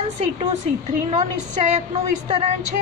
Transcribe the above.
C2, C3નો નિશ્ચાયકનું વિસ્તરણ છે.